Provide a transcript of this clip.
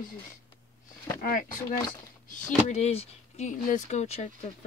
Alright, so guys, here it is. Let's go check the